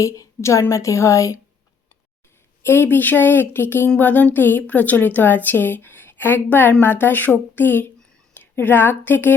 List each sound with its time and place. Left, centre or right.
0.0 s a woman's voice: left
2.6 s a woman's voice: left